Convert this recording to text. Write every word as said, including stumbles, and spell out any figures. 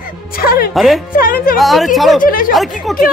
ছাড়েন। আরে ছাড়েন, আরে ছাড়ো, আরে কি করছেন?